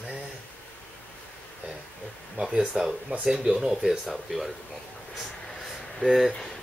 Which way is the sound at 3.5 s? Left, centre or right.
Centre.